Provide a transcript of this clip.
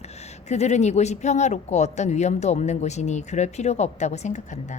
그들은 이곳이 평화롭고 어떤 위험도 없는 곳이니 그럴 필요가 없다고 생각한다.